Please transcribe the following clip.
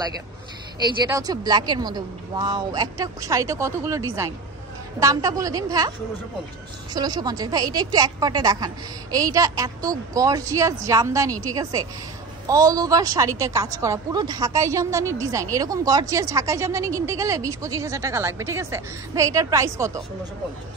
লাগে। এই যেটা হচ্ছে ব্ল্যাকের মধ্যে, ওয়াও, একটা শাড়িতে কতগুলো ডিজাইন। দামটা বলে দিন ভাইয়া। 1650। 1650। ভাই এটা একটু এক পাটে দেখান। এইটা এত গর্জিয়াস জামদানি, ঠিক আছে, অল ওভার শাড়িতে কাজ করা, পুরো ঢাকাই জামদানির ডিজাইন। এরকম গর্জিয়াস ঢাকাই জামদানি কিনতে গেলে 20-25 হাজার টাকা লাগবে, ঠিক আছে ভাই। এটার প্রাইস কত? 1650।